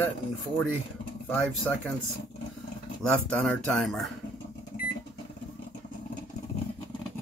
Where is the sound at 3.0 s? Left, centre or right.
Centre.